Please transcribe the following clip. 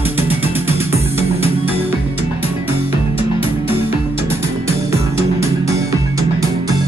(no speech)